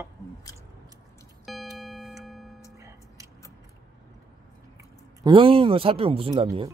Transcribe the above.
형님은 살 빼면 무슨 남이에요?